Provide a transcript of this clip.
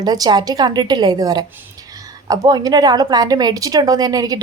Chat കണ്ടിട്ടില്ല ഇതുവരെ. അപ്പോൾ ഇങ്ങനെ ഒരാൾ പ്ലാന്റ് മേടിച്ചിട്ടുണ്ടോ എന്ന് തന്നെ എനിക്ക്.